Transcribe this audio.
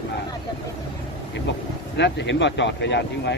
มา เห็นบอกน่าจะเห็นบอกจอดจักรยานทิ้งไว้